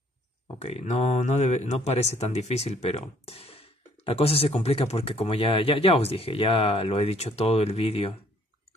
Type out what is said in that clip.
Ok, no parece tan difícil, pero la cosa se complica porque, como ya os dije, ya lo he dicho todo el vídeo.